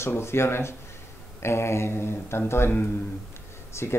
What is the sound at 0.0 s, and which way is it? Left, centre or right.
Speech, left.